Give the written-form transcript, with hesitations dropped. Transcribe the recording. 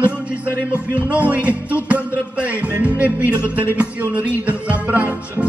Non ci saremo più noi e tutto andrà bene. Non è vero, per televisione ridono, si abbracciano.